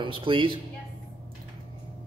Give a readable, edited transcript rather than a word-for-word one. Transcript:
Please. Yes.